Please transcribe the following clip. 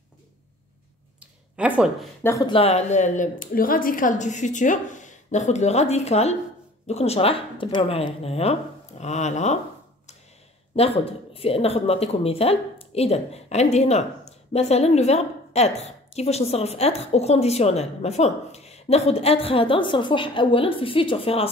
عفوا، ناخذ le radical du futur، ناخذ le radical. دوك نشرح، تبعوا معايا هنايا. Voilà، ناخذ نعطيكم مثال. إذا عندي هنا مثلا le verbe être، كيفاش نصرف être au conditionnel؟ مفهوم؟ ناخذ être هذا نصرفوه اولا في ال futur في.